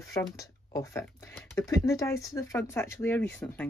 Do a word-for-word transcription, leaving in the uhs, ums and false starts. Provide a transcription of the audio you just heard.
Front of it. The putting the dies to the front's actually a recent thing.